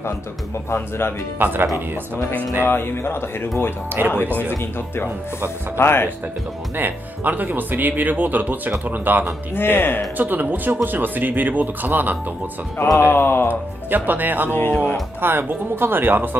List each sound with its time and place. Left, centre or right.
1.4 s speech: right
2.6 s speech: left
4.0 s speech: right
5.8 s speech: left
6.8 s speech: right
9.6 s speech: left
10.1 s speech: right
13.1 s speech: left
13.8 s speech: right
14.5 s speech: left
15.2 s speech: right